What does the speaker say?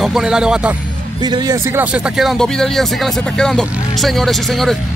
Con el área bata. Vidriense Glass se está quedando, Vidriense Glass se está quedando. Señores y señores.